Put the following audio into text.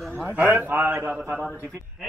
$5, $5, 250.